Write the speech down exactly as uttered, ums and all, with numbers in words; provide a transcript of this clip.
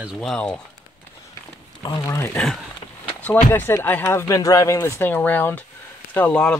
As well. All right. So like I said, I have been driving this thing around. It's got a lot of